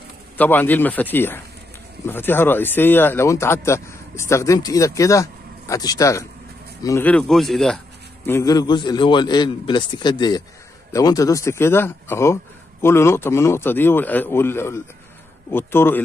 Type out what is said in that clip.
طبعا دي المفاتيح الرئيسية، لو انت حتى استخدمت إيدك كده هتشتغل من غير الجزء ده، من غير الجزء اللي هو الايه البلاستيكات دي. لو انت دوست كده اهو، كل نقطة من النقطة دي والطرق.